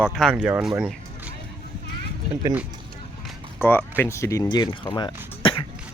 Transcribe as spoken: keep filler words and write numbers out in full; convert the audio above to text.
อกทางเดียวกันบ่นี่ มันเป็น เกาะเป็นขี้ดินยื่นเข้ามา